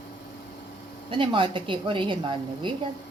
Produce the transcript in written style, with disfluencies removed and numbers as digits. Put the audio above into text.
Вони мають такий оригінальний вигляд.